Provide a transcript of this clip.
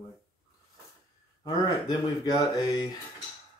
All right, then we've got a